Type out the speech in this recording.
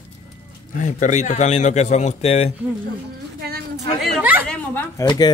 Ay, perritos tan lindos que son ustedes. Los queremos, ¿va? A ver que.